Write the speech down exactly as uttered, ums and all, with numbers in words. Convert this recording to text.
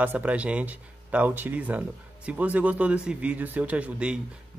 Pra gente tá utilizando. Se você gostou desse vídeo, se eu te ajudei,